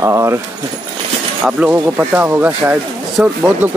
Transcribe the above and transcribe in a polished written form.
और आप लोगों को पता होगा शायद, सब बहुत लोग।